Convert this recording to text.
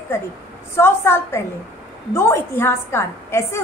करीब 100 साल पहले दो इतिहासकार ऐसे।